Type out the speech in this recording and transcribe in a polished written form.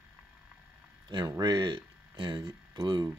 And red and blue.